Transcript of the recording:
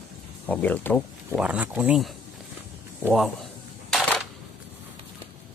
Mobil truk warna kuning. Wow.